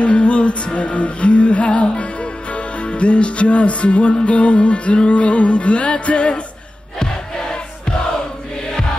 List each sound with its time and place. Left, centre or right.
0.0 s music: left